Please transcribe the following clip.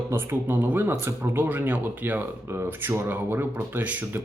Наступна новина — це продовження. От я вчора говорив про те, що